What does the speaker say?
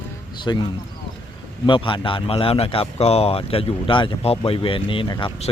ซึ่ง เมื่อผ่านด่านมาแล้วนะครับ ก็จะอยู่ได้เฉพาะบริเวณนี้นะครับ